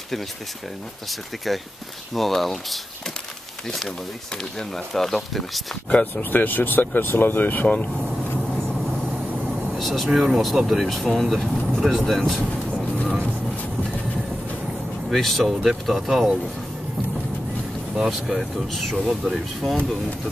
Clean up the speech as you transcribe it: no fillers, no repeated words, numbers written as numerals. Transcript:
Optimistiskai, nu, tas ir tikai novēlums. Visiem, lai visi ir vienmēr tādi optimisti. Kāds jums tieši ir sakars ar Labdarības fondu? Es esmu Jūrmalas labdarības fonda prezidents un visu savu deputātu algu pārskaitu uz šo labdarības fondu, un tad